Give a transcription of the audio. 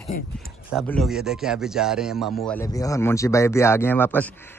सब लोग ये देखें अभी जा रहे हैं, मामू वाले भी और मुंशी भाई भी आ गए हैं वापस।